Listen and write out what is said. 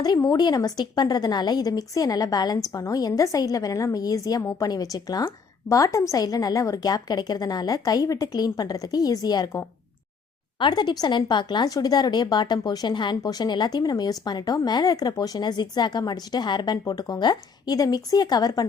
மாதிரி மூடியை நம்ம ஸ்டிக் பண்ணுறதுனால இது மிக்சியை நல்லா பேலன்ஸ் பண்ணும். எந்த சைடில் வேணாலும் நம்ம ஈஸியாக மூவ் பண்ணி வச்சுக்கலாம். பாட்டம் சைடில் நல்லா ஒரு கேப் கிடைக்கிறதுனால கை விட்டு க்ளீன் பண்ணுறதுக்கு ஈஸியாக இருக்கும். அடுத்த டிப்ஸ் என்னென்னு பார்க்கலாம். சுடிதாருடைய bottom portion, hand portion எல்லாத்தையுமே நம்ம யூஸ் பண்ணிட்டோம். மேலே இருக்கிற போர்ஷனை ஜிக்ஸாக்காக மடிச்சுட்டு ஹேர் பேண்ட் போட்டுக்கோங்க. இதை மிக்சியை கவர்.